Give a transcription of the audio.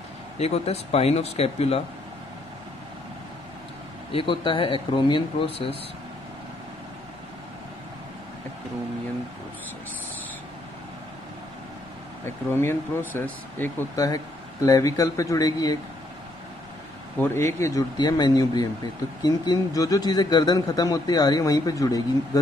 एक होता है spine of scapula, एक होता है acromion process, acromion process, acromion process, एक होता है क्लेविकल पे जुड़ेगी एक, और एक ये जुड़ती है मैन्यूब्रियम पे। तो किन किन जो जो चीजें गर्दन खत्म होती आ रही है वहीं पे जुड़ेगी।